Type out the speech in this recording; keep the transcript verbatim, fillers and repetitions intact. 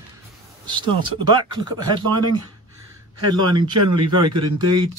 Start at the back, look at the headlining. Headlining generally very good indeed.